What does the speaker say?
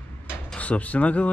Собственно говоря.